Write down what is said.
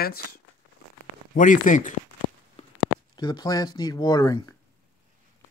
What do you think? Do the plants need watering?